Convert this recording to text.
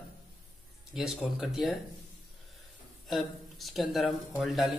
Gas को on कर दिया है। अब इसके अंदर हम ऑयल डालेंगे।